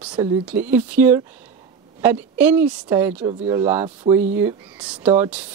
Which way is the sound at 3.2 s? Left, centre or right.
Centre.